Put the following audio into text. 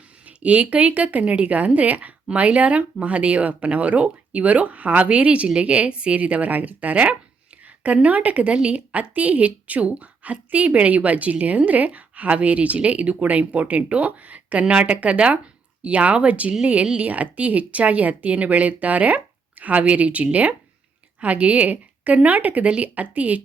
ಏಕೈಕ ಕನ್ನಡಿಗ ಅಂದರೆ ಮೈಲಾರ ಮಹದೇವಪ್ಪನವರು. ಇವರು ಹಾವೇರಿ ಜಿಲ್ಲೆಗೆ ಸೇರಿದವರಾಗಿರ್ತಾರೆ. ಕರ್ನಾಟಕದಲ್ಲಿ ಅತಿ ಹೆಚ್ಚು ಹತ್ತಿ ಬೆಳೆಯುವ ಜಿಲ್ಲೆ ಅಂದರೆ ಹಾವೇರಿ ಜಿಲ್ಲೆ. ಇದು ಕೂಡ ಇಂಪಾರ್ಟೆಂಟು. ಕರ್ನಾಟಕದ ಯಾವ ಜಿಲ್ಲೆಯಲ್ಲಿ ಅತಿ ಹೆಚ್ಚಾಗಿ ಹತ್ತಿಯನ್ನು ಬೆಳೆಯುತ್ತಾರೆ? ಹಾವೇರಿ ಜಿಲ್ಲೆ. ಹಾಗೆಯೇ ಕರ್ನಾಟಕದಲ್ಲಿ ಅತಿ ಹೆಚ್ಚು.